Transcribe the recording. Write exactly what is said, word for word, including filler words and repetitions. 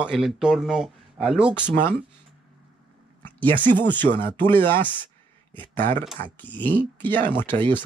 El entorno a Luxman. Y así funciona. Tú le das estar aquí, que ya le hemos traído.